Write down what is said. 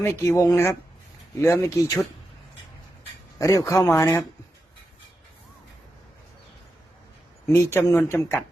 ไม่กี่วงนะครับ เหลือไม่กี่ชุด เรียกเข้ามานะครับ มีจำนวนจำกัด